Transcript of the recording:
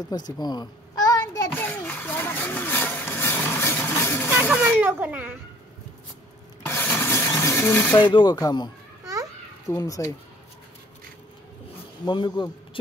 नसते कोणाला. हो, देते मी. एवढा पण नाही. काका म्हणू नको ना. तू आणि साई दोघं खा मग. हा? तू आणि साई. मम्मी को.